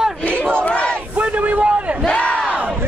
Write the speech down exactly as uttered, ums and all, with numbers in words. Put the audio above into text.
Equal rights! When do we want it? Now!